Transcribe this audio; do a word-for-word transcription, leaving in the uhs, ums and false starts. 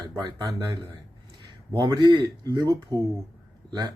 ไบรตันได้เลย มองไปที่ลิเวอร์พูลและ